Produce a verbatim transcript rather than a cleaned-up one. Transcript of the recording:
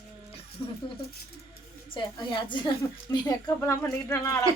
சரி, யாச்சும் மேக்கப்லாம் பண்ணிக்கிட்டு நல்லா.